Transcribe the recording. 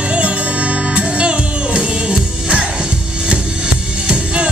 Oh.